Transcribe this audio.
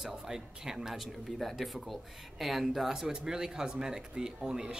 I can't imagine it would be that difficult. And so it's merely cosmetic, the only issue.